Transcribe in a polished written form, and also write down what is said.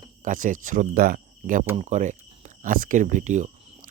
কাছে শ্রদ্ধা জ্ঞাপন করে আজকের ভিডিও।